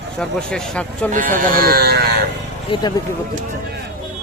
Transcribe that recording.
সর্বশেষ 47,000 হলে এটা বিক্রি করতে চান।